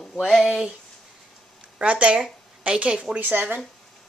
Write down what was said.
Way. Right there, AK-47.